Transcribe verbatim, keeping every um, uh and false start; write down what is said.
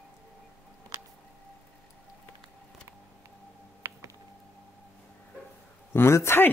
我们的菜。